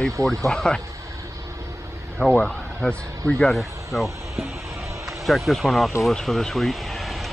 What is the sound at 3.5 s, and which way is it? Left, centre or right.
Speech, centre.